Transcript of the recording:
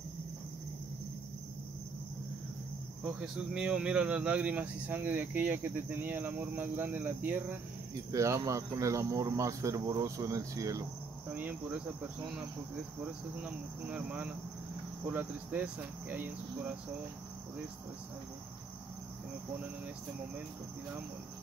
Oh Jesús mío, mira las lágrimas y sangre de aquella que te tenía el amor más grande en la tierra. Y te ama con el amor más fervoroso en el cielo. También por esa persona, porque por eso es una hermana, por la tristeza que hay en su corazón, por esto es algo que me ponen en este momento, pidámosle.